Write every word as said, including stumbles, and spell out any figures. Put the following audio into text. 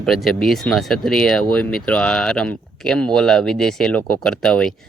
આપણે જે બીચમાં છત્રી હોય મિત્રો, આ આરામ કેમ ઓલા વિદેશી લોકો કરતા હોય.